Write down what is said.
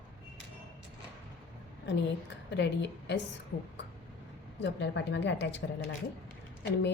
आणि एक ready S hook जो आपल्याला पाठीमागे अटॅच करायला लागेल. आणि मेन.